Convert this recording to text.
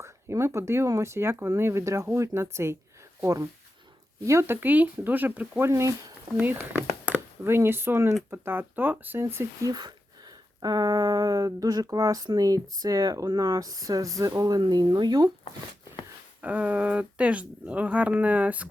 І ми подивимося, як вони відреагують на цей корм. Є отакий дуже прикольний у них Venison Potato Sensitive. Дуже класний, це у нас з олениною. Теж гарне.